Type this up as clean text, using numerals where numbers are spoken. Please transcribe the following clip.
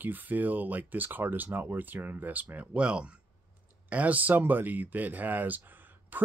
You feel like this card is not worth your investment? Well, as somebody that has